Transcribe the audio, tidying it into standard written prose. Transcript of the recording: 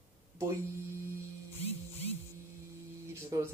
Boy. Just go.